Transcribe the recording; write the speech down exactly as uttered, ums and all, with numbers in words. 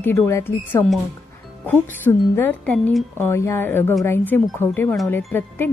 ती डोळ्यातली चमक, खूप सुंदर त्यांनी या गौराईंचे मुखवटे बनवलेत. प्रत्येक.